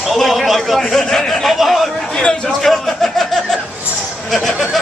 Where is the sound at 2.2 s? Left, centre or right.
Centre.